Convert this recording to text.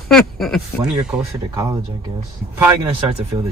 1 year closer to college, I guess. Probably gonna start to feel the